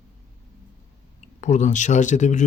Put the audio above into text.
Buradan şarj edebiliyorsunuz.